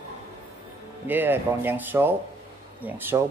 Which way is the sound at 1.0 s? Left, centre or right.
Centre.